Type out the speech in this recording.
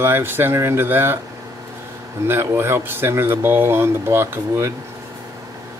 Live center into that, and that will help center the bowl on the block of wood.